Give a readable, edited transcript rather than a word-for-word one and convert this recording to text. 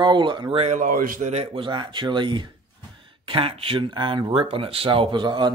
Roll it and realised that it was actually catching and ripping itself as I